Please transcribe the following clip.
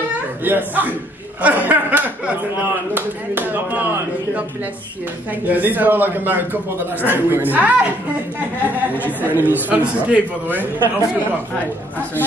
Yes. Come on. Come on. God bless you. Thank you. Yeah, these are like a married couple the last 2 weeks. Oh, this is Gabe, by the way. Hi.